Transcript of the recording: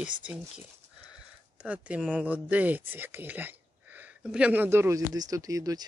Чистенький. Та ти молодець, який, глянь. Прям на дорозі десь тут їдуть.